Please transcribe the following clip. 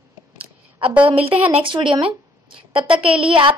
अब मिलते हैं नेक्स्ट वीडियो में, तब तक के लिए आप।